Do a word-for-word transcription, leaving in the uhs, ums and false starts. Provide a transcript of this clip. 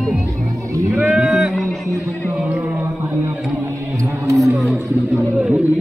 Ya, sebentar tadi bunyi horn.